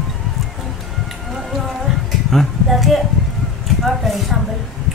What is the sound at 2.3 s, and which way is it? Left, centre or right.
Cutlery, centre.